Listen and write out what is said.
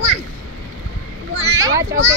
Watch, okay.